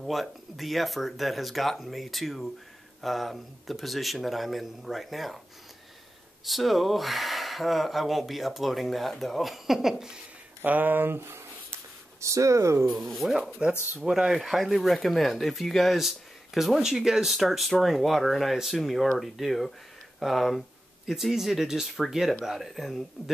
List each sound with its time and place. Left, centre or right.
0.0 s speech: centre
6.4 s speech: centre
10.6 s speech: right
12.2 s speech: right
12.9 s speech: centre
13.5 s speech: centre
14.3 s speech: centre